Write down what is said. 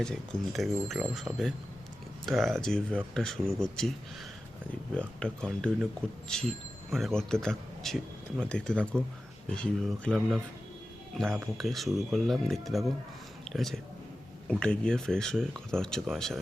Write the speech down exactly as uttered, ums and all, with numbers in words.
আছে, ঘুম থেকে উঠলাম সবে। তা আজকে ব্লগটা শুরু করছি, আজকে ব্লগটা কন্টিনিউ করছি, মানে করতে থাকছি, তোমরা দেখতে থাকো। বেশি বকলাম না, না বকে শুরু করলাম, দেখতে থাকো, ঠিক আছে। উঠে গিয়ে ফ্রেশ হয়ে কথা হচ্ছে তোমার সাথে।